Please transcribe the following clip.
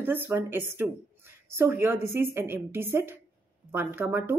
This one S2. So here this is an empty set 1, 2.